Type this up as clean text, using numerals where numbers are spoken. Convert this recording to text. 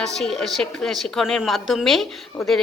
শিখনের মাধ্যমে ওদের।